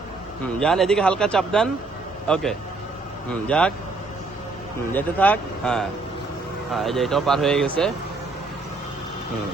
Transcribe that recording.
যান, এদিকে হালকা চাপ দেন। ওকে, যাক, যেতে থাক। হ্যাঁ হ্যাঁ, এই যে এটাও পার হয়ে গেছে।